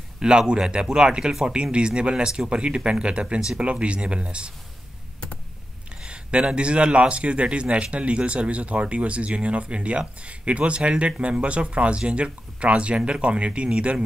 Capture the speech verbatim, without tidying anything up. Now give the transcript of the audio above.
लागू रहता है। पूरा article fourteen reasonableness के ऊपर ही depend करता है, principle of reasonableness. Then uh, this is our last case, that is National Legal Service Authority versus Union of India. It was held that members of transgender transgender community neither